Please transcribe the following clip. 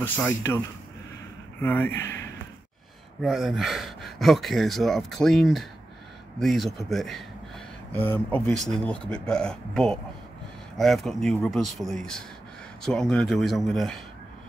Side done. Right then. Okay, so I've cleaned these up a bit. Obviously they look a bit better, but I have got new rubbers for these. So what I'm going to do is I'm going to